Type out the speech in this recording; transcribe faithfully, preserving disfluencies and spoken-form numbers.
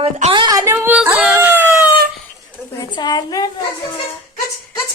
Evet. Ay annem buldu. Evet, anne. Kaç kaç kaç kaç.